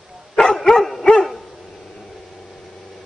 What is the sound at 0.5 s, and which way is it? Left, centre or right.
Dog, centre.